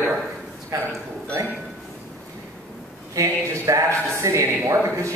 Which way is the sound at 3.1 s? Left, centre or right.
Right.